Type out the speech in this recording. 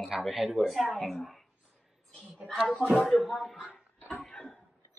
ทางไปให้ด้วย ใช่ค่ะ โอเคเดี๋ยวพาทุกคนเข้าไปดูห้องก่อน